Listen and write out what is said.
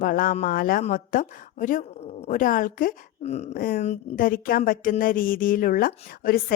വള, മാല മൊത്തം ഒരാൾക്ക് ധരിക്കാൻ പറ്റുന്ന രീതിയിലുള്ള ഒരു.